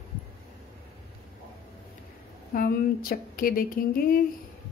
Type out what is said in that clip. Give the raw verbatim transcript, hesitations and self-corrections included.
हम चख के देखेंगे।